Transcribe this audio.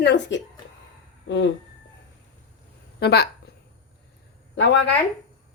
Senang sikit. Nampak? Lawa kan?